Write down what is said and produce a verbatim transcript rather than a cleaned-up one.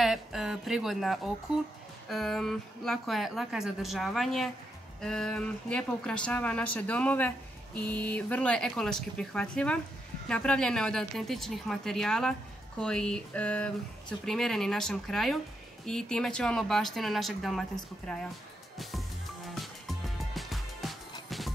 Je prigodna oku, lako je, laka je za održavanje, lijepo ukrašava naše domove i vrlo je ekološki prihvatljiva. Napravljena je od autentičnih materijala koji su primjereni našem kraju i time čuvamo baštinu našeg dalmatinskog kraja.